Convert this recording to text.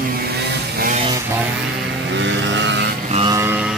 (no speech)